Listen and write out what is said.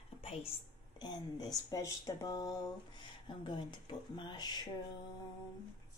A paste in this vegetable. I'm going to put mushroom.